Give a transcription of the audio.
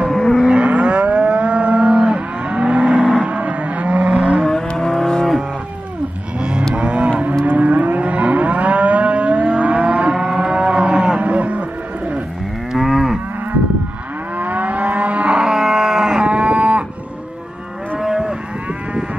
(no speech)